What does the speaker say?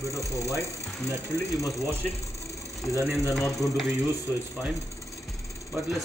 Bit of a white. Naturally, you must wash it. These onions are not going to be used, so it's fine. But let's